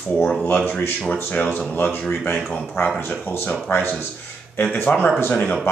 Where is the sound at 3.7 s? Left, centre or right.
Left.